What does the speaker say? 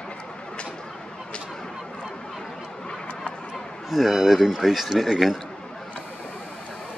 Yeah, they've been pasting it again.